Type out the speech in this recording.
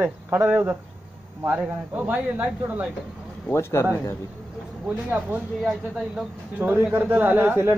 खड़ा रहे उधर. मारेगा नहीं. ओ भाई, लाइट छोड़ो, लाइट. वॉच करने का अभी. बोलेंगे आप, बोल के ऐसे था ये लोग. चोरी करते झाले.